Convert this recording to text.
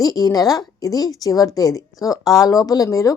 ఈ నెల ఇది చివరి తేదీ. సో ఆ లోపల మీరు.